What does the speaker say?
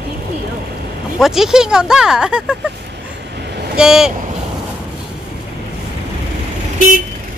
我只听讲ta. Chị.